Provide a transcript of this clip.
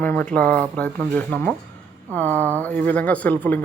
మేము ఇట్లా ప్రయత్నం చేసినాము. ఈ విధంగా సెల్ఫ్లు.